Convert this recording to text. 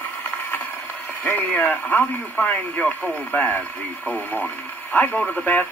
Hey, how do you find your cold baths these cold mornings? I go to the bath.